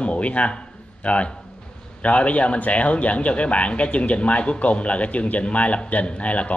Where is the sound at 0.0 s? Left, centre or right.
Left.